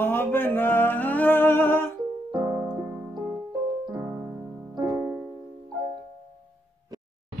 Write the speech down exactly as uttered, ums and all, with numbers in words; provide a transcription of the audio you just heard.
হবে না।